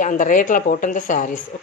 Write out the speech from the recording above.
அந்த ரேட்டில் போட்டு அந்த சாரீஸ்.